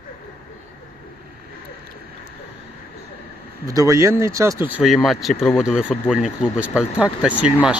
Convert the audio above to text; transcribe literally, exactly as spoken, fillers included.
В довоєнний час тут свої матчі проводили футбольні клуби «Спартак» та «Сільмаш».